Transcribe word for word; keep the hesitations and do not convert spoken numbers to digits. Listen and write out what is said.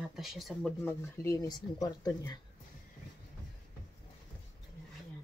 Ata siya sa mood maglinis ng kwarto niya. Kaya, ayan.